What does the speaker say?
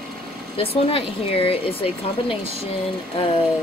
This one right here is a combination of